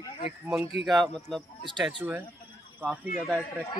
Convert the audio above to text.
एक मंकी का मतलब स्टैचू है, काफ़ी ज़्यादा अट्रैक्टिव।